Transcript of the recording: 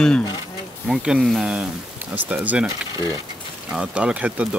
ممكن استأذنك؟ إيه؟ اقطع لك حتة.